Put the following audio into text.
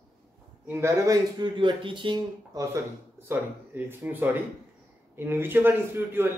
In wherever institute you are teaching, oh sorry, extremely sorry, in whichever institute you are